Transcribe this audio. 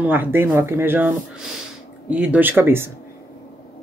Ardendo, lacrimejando e dor de cabeça.